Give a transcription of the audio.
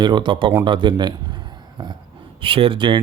మీరు తప్పకుండా దీన్ని షేర్ చేయండి.